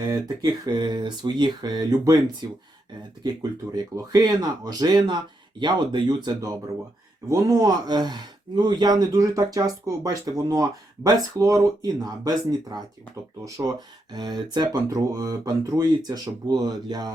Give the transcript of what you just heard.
Таких своїх любимців, таких культур, як лохина, ожина, я отдаю це добриво. Воно, ну, я не дуже так часто, бачите, воно без хлору і без нітратів. Тобто, що це пантрується, щоб було для.